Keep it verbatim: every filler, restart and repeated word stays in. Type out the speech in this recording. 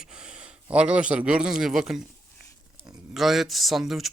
Arkadaşlar, gördüğünüz gibi bakın, gayet sandviç.